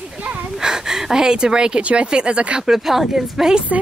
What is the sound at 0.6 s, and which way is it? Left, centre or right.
Gasp, centre.